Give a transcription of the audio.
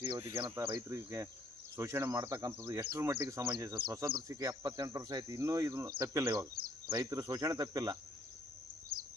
ಇವತ್ತಿಗೆ ಏನಂತ ರೈತರಿಗೆ ಶೋಷಣೆ ಮಾಡ್ತಕ್ಕಂಥದ್ದು ಎಷ್ಟರ ಮಟ್ಟಿಗೆ ಸಮಂಜಸ? ಸ್ವತಂತ್ರ ಸಿಕ್ಕಿ 78 ವರ್ಷ ಆಯ್ತು, ಇನ್ನೂ ಇದು ತಪ್ಪಿಲ್ಲ. ಇವಾಗ ರೈತರ ಶೋಷಣೆ ತಪ್ಪಿಲ್ಲ.